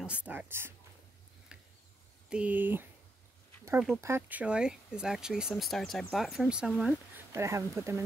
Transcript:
Starts. The purple pakchoi is actually some starts I bought from someone, but I haven't put them in